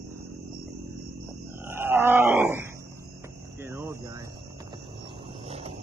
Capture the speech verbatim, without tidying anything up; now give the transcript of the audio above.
Oh, getting old, guys.